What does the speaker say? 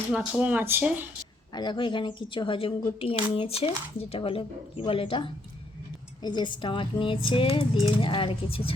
মাখাবো মাছে। আর দেখো এখানে কিছু হজম গুটি নিয়েছে, যেটা বলে কি বলে এটা, এই যে স্টমাক নিয়েছে দিয়ে আর কিছু।